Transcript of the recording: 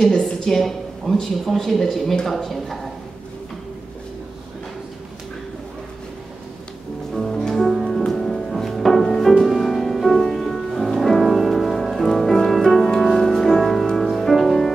的时间，我们请奉献的姐妹到前台来。